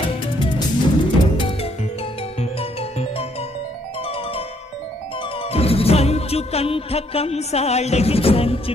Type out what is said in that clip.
కంచు కంఠ కంసాళకి కంచు.